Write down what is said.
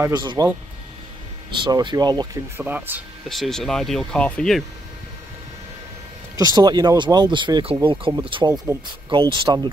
Drivers as well. So if you are looking for that, this is an ideal car for you. Just to let you know as well, this vehicle will come with a 12-month gold standard.